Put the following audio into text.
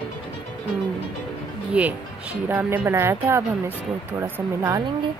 ये शीरा हमने बनाया था, अब हम इसको थोड़ा सा मिला लेंगे।